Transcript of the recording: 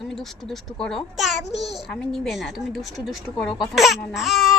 তুমি দুষ্টু দুষ্টু করো, আমি নিবে না, তুমি দুষ্টু দুষ্টু করো, কথা শোনো না।